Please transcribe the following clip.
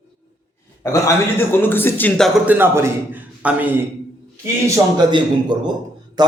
এখন আমি যদি কোনো কিছু চিন্তা করতে না পারি, আমি কি সংখ্যা দিয়ে গুণ করব?